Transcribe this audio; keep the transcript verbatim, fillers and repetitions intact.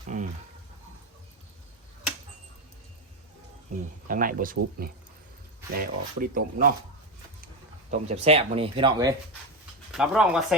อืม นี่ข้างในบ่สุกนี่ แลออกพอดีต้มเนาะ ต้มแซ่บๆมื้อนี้พี่น้องเอ้ย รับรองว่าแซ่บ